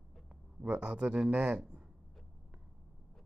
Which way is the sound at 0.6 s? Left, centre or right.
Centre.